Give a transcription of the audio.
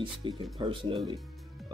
Speaking personally.